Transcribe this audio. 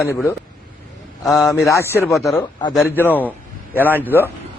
ఇప్పుడు మీరు ఆశ్చర్యపోతారు ఆ దరిద్రం ఎలాంటిదో.